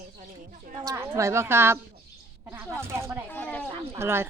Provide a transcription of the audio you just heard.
อร่อยปะครับ ขนาดว่าแกะบ่ได้ก็จะ อร่อย